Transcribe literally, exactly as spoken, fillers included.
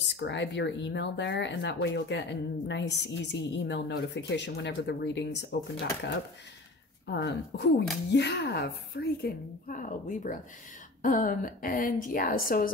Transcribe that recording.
Subscribe your email there, and that way you'll get a nice, easy email notification whenever the readings open back up. Um, oh yeah, freaking wow, Libra. Um, and yeah, so as